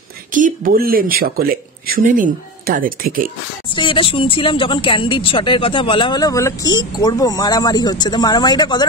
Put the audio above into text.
কি বললেন সকলে, শুনে নিন তাদের থেকেই। যেটা শুনছিলাম যখন ক্যান্ডিড শটের কথা বলা হলো, বলো কি করব, মারামারি হচ্ছে। তো মারামারিটা কতটা